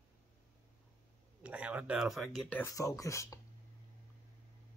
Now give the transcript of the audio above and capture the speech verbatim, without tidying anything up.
Now, I doubt if I get that focused.